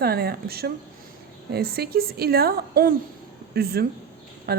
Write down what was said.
Tane yapmışım. 8 ila 10 üzüm.